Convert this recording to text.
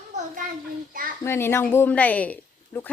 บ่กล้ากินตับ เมื่อนี้น้องบูมได้ลูก